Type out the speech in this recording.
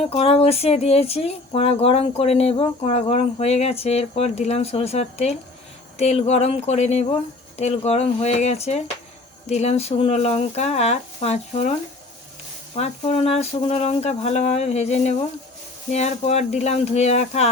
কড়া বসিয়ে দিয়েছি, কড়া গরম করে নেব। কড়া গরম হয়ে গেছে, এরপর দিলাম সরষের তেল। তেল গরম করে নেব। তেল গরম হয়ে গেছে, দিলাম শুকনো লঙ্কা আর পাঁচ ফোড়ন। পাঁচ ফোড়ন আর শুকনো লঙ্কা ভালোভাবে ভেজে নেব। নেওয়ার পর দিলাম ধুয়ে রাখা।